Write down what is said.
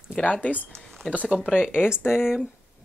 Gratis. Entonces compré este.